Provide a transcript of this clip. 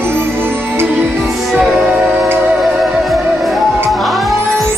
We said I.